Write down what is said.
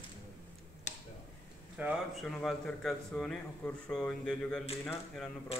Ciao, sono Walter Calzoni, ho corso in Delio Gallina e l'anno prossimo.